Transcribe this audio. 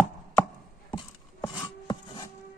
(no speech)